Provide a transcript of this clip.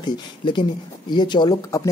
थी, लेकिन ये चौलुक अपने।